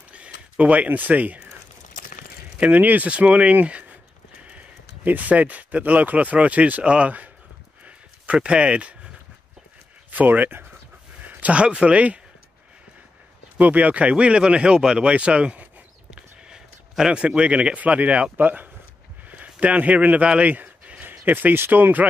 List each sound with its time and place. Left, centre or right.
0.1 s speech: right
2.6 s speech: right
7.8 s a sound: centre
10.1 s speech: right
13.6 s speech: right